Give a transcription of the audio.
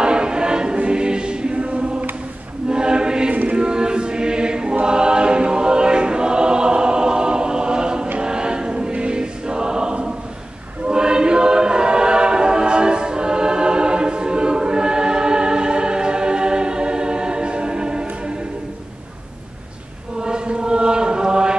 Can wish you merry music while you're young and wisdom when your hair has turned to gray. But more I